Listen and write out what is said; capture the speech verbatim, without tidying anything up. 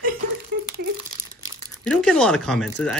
We don't get a lot of comments.